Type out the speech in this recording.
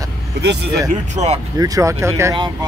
But this is a new truck. New truck, okay. They've been around for